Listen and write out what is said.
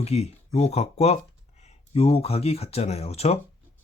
여기 요 각과 요 각이 같잖아요. 그렇죠?